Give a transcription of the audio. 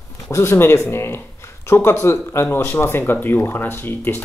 おすすめですね。腸活、しませんかというお話でした。